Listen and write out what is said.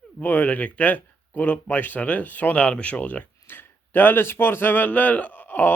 Böylelikle grup maçları sona ermiş olacak. Değerli spor severler,